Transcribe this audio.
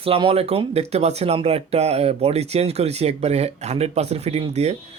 আসসালামু আলাইকুম। দেখতে পাচ্ছেন আমরা একটা বডি চেঞ্জ করেছি একবারে 100% ফিটিং দিয়ে।